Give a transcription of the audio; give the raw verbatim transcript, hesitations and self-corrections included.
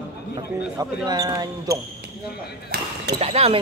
Aku aku dengan Jong. Eh, tak nak main.